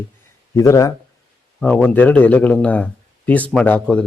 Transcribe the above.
ಇದರ ಒಂದೆರಡು ಎಲೆಗಳನ್ನು ಪೀಸ್ ಮಾಡಿ ಹಾಕೋದ್ರಿಂದ.